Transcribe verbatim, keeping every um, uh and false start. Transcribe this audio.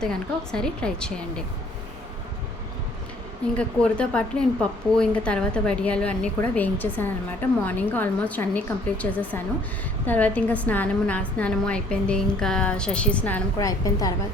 కనుక ఒకసారి ట్రై చేయండి. ఇంకా కూరతో పాటు నేను పప్పు, ఇంకా తర్వాత వడియాలు అన్నీ కూడా వేయించేసాను అనమాట. మార్నింగ్ ఆల్మోస్ట్ అన్నీ కంప్లీట్ చేసేసాను. తర్వాత ఇంకా స్నానము, నా స్నానము అయిపోయింది. ఇంకా శశి స్నానం కూడా అయిపోయిన తర్వాత.